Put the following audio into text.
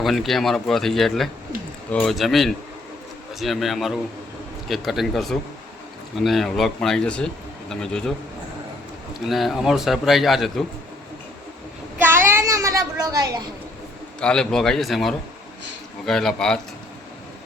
1K અમારા પૂરા થઈ ગયા એટલે તો જમીન પછી અમે અમારું કેક કટિંગ કરશું અને વ્લોગ પણ આવી જશે, તમે જોજો. અને અમારું સરપ્રાઈઝ આ જ હતું. કાલે એને અમારા બ્લોગ આવી જશે. કાલે બ્લોગ આવી જશે અમારો, વઘારેલા ભાત.